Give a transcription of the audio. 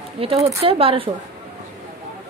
এটা হচ্ছে 1200।